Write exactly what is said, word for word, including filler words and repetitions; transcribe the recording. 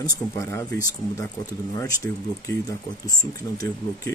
Comparáveis, como Dakota do Norte teve bloqueio, Dakota do Sul, que não teve bloqueio.